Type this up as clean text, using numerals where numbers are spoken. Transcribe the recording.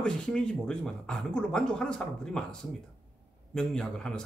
것이 힘인지 모르지만 아는 걸로 만족하는 사람들이 많습니다. 명리학을 하는.